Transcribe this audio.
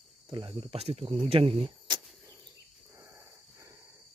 Lagi udah pasti turun hujan ini.